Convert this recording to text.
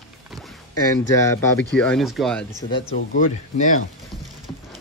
And barbecue owner's guide. So that's all good. Now,